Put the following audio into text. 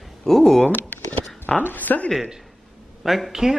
Ooh, I'm excited. I can't